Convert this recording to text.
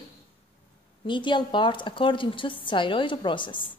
Medial part according to styloid process.